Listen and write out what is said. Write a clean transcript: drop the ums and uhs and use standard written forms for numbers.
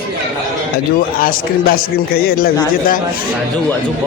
હજુ આઈસ્ક્રીમ બાઈસ્ક્રીમ ખાઈએ એટલે વિજેતા. હજુ હજુ.